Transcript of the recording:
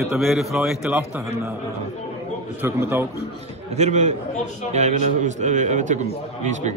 Geta verið frá 1 til 8, þannig að við tökum þetta á okkur. En þeir eru með, já, ég meina, þú veist, ef við tökum Vísbjörg.